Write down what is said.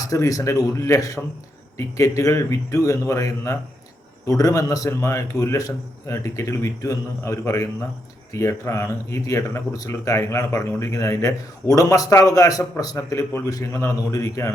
റീസെന്റായിട്ട് 1 ലക്ഷം ടിക്കറ്റുകൾ വിറ്റു എന്ന് പറയുന്ന തുടരുമെന്ന സിനിമയ്ക്ക് 1 ലക്ഷം ടിക്കറ്റുകൾ വിറ്റു എന്ന് അവർ പറയുന്ന തിയേറ്ററാണ്. ഈ തിയേറ്ററിനെ കുറിച്ചുള്ള കാര്യങ്ങളാണ് പറഞ്ഞുകൊണ്ടിരിക്കുന്നത്. അതിന്റെ ഉടമസ്ഥാവകാശ പ്രശ്നത്തിൽ ഇപ്പോൾ വിഷയങ്ങൾ നടന്നുകൊണ്ടിരിക്കുകയാണ്.